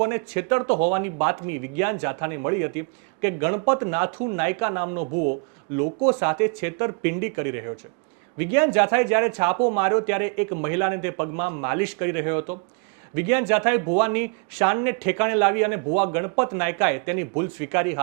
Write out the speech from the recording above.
લોકોને છેતરતો હોવાની બાતમી વિજ્ઞાન જાથાને મળી હતી કે ગણપત નાથુ નાયકા નામનો ભુવો લોકો સાથે છેતરપિંડી કરી રહ્યો છે. વિજ્ઞાન જાથાએ જ્યારે છાપો માર્યો ત્યારે એક મહિલાને તે પગમાં માલિશ કરી રહ્યો હતો. વિજ્ઞાન જાથાએ ભુવાની શાનને ઠેકાણે લાવી અને ભુવા ગણપત નાયકાએ તેની ભૂલ સ્વીકારી.